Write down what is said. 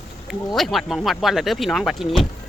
โอ้ยหอดหมองหอดบอลละเด้อพี่น้องบัดทีนี้